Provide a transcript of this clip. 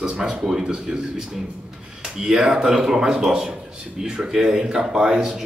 Das mais coloridas que existem. E é a tarântula mais dócil. Esse bicho aqui é incapaz de